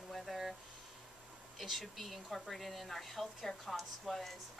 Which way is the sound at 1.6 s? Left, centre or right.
Centre.